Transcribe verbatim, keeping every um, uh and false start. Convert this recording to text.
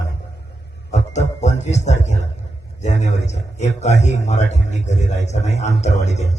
फक्त पंचवीस तारखेला जानेवारीच्या एक काही मराठ्यांनी घरी राहायचं नाही, आंतरवाली द्यायची.